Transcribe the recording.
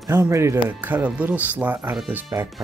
Now I'm ready to cut a little slot out of this back part.